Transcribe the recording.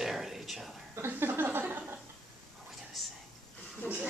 Stare at each other. Are we gonna sing?